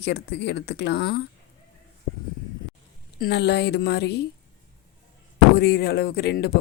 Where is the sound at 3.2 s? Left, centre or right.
Left.